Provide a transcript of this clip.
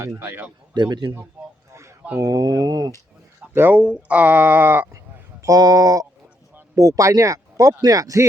ใส่ครับ เดินไปที่นู่น โอ้ แล้ว พอ ปลูกไปเนี่ยปุ๊บเนี่ยที่